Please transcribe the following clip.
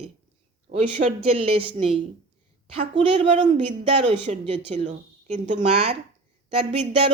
ঐশ্বর্যের লেশ নেই। ঠাকুরের বরং বিদ্যার ঐশ্বর্য ছিল, কিন্তু মার তার বিদ্যার।